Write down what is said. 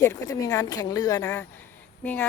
7ก็จะมีงานแข่งเรือนะคะ มีงาน